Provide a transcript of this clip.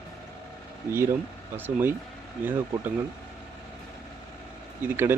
ஈரம், பசுமை, மேகக்கூட்டங்கள். இதுக்கிடையில்.